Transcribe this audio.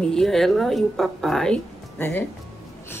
Ela e o papai, né?